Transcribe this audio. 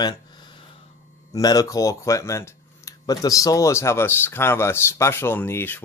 Medical equipment. But the Solas have a kind of a special niche.